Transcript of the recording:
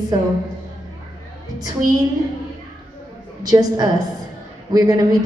So between just us, we're going to be